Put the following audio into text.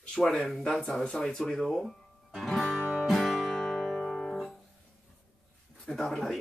Suaren dantza bezala itzuli dugu. Eta horrela dio.